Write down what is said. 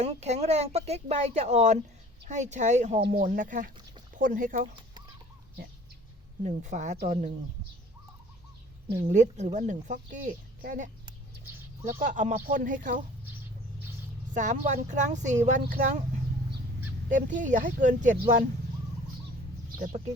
แข็งแรงป้ากิ๊กใบจะอ่อนให้ใช้ฮอร์โมนนะคะพ่นให้เขา เนี่ย หนึ่งฝาต่อ1 ลิตร หรือว่า1ฟอกกี้แค่เนี้ย แล้วก็เอามาพ่นให้เขา3 วันครั้ง4 วันครั้ง เต็มที่อย่าให้เกิน7 วัน แต่ป้ากิ๊ก